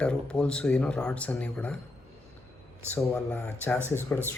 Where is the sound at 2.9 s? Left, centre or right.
Centre.